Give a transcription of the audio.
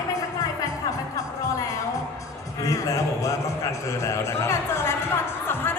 ไปทักทายแฟนคลับแฟนคลับรอแล้ว กรี๊ดแล้วบอกว่าต้องการเจอแล้วนะครับ ต้องการเจอแล้วพี่กรณ์สัมภาษณ์.